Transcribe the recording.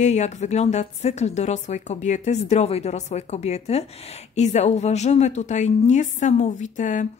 Jak wygląda cykl dorosłej kobiety, zdrowej dorosłej kobiety i zauważymy tutaj niesamowite